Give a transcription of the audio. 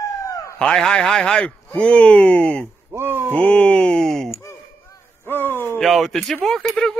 Hai, hai, hai, hai! Ia uite ce boacă drăguță!